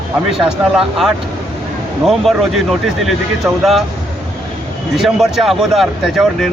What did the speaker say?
आम्ही शासनाला 8 नोव्हेंबर रोजी नोटीस दिली होती की 14 डिसेंबरच्या अगोदर त्याच्यावर निर्णय.